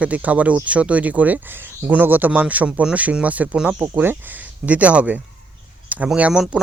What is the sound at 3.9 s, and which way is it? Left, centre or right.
Speech, right.